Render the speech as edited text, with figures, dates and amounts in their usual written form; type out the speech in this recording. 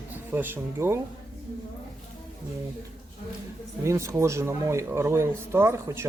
Fashion Girl. От. Він схожий на мой Royal Star, хоча.